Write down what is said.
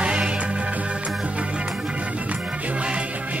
You.